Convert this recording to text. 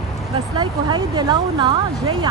بس ليكو هيدي لونها جاي.